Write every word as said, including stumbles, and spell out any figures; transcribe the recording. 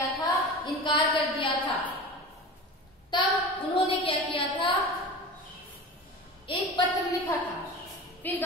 था, इनकार कर दिया था। तब उन्होंने क्या किया था, एक पत्र लिखा था। फिर।